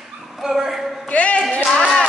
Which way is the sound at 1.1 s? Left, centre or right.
Left.